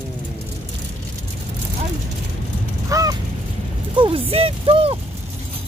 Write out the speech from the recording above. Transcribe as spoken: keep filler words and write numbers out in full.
Ah, iko uzito.